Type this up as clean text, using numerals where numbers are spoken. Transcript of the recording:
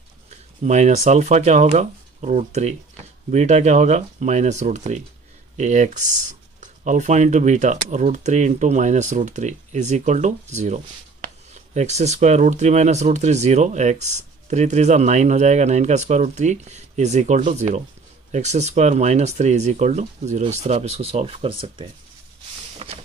Minus alpha क्या होगा √3, beta क्या होगा -√3, x alpha into beta √3 into -√3 is equal to 0, x square √3 minus √3 0, x 3 3 9 हो जाएगा, 9 का square root 3 is equal to 0, x square minus 3 is equal to 0। इस तरह आप इसको सॉल्व कर सकते हैं।